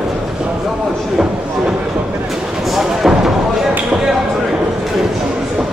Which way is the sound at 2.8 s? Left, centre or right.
Centre.